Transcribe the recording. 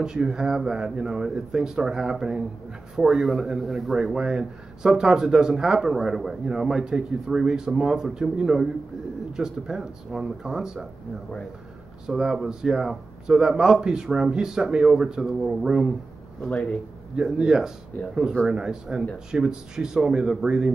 Once you have that, you know, things start happening for you in a great way. And sometimes it doesn't happen right away. You know, it might take you 3 weeks, a month, or two. You know, it just depends on the concept. You know. Right. So that was, yeah. So that mouthpiece room, he sent me over to the little room. The lady. Yeah, yes. Yeah. It was very nice. And Yeah. she sold me the breathing.